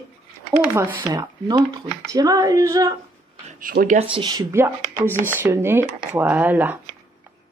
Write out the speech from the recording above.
On va faire notre tirage. Je regarde si je suis bien positionnée. Voilà.